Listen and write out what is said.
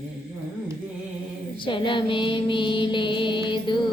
చలమేమీ లేదు.